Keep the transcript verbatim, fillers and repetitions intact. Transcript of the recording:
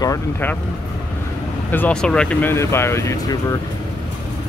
Garden Tavern is also recommended by a YouTuber.